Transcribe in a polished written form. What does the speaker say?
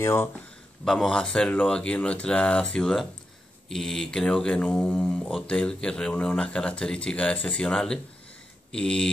Vamos a hacerlo aquí en nuestra ciudad y creo que en un hotel que reúne unas características excepcionales y